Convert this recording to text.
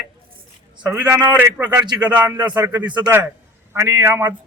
संविधानावर एक प्रकारची गदा आणल्यासारखं दिसत आहे आणि या.